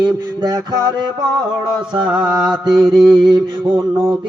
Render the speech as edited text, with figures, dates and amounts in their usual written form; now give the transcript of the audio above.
দেখার বড় সাথী রে। ও নবী।